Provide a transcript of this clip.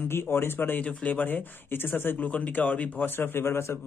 Orange वाला ये जो फ्लेवर है, इसके साथ साथ ग्लूकॉन डी का और भी बहुत सारा फ्लेवर।